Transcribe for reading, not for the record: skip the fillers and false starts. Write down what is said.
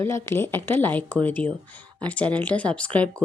লাগলে একটা লাইক করে দিও আর চ্যানেলটা সাবস্ক্রাইব।